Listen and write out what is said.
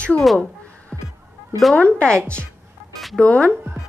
ଛୁଅ। Don't touch. Don't.